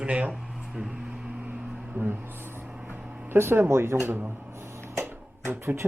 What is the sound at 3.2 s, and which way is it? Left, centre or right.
Speech, right.